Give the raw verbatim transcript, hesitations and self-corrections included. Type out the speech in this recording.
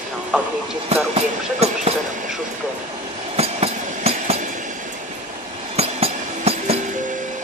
Odjedzie z toru pierwszego przy peronie szóstym.